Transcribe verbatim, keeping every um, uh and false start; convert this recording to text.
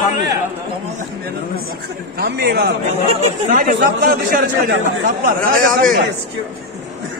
Tam bir abi. Sadece saplar dışarı çıkacak. Saplar. Sadece saplar.